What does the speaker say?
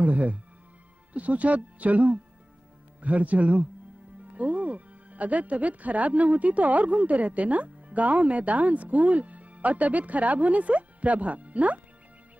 है तो सोचा चलो घर चलो। ओह, अगर तबीयत खराब न होती तो और घूमते रहते ना, गांव, मैदान, स्कूल। और तबीयत खराब होने से प्रभा ना।